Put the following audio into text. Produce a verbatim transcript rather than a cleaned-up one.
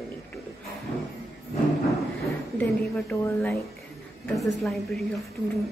Need to do. Then we were told like there's this library of two.